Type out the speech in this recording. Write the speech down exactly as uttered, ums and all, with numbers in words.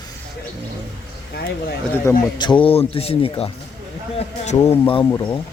어쨌든 뭐 좋은 뜻이니까 좋은 마음으로.